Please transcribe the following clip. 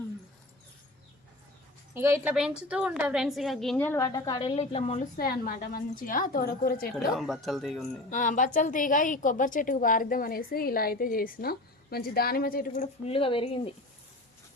ఇక ఇట్లా పెంచుతూ ఉంటా ఫ్రెండ్స్. ఇక గింజలు పడ్డ కాడలు ఇట్లా మొలుస్తాయి అన్నమాట మంచిగా తోటకూర చెట్లు. బచ్చల తీగ ఉంది. బచ్చల తీగ ఈ కొబ్బరి చెట్టుకు పారిద్దాం అనేసి ఇలా అయితే చేసిన. మంచి దానిమ్మ చెట్టు కూడా ఫుల్గా పెరిగింది.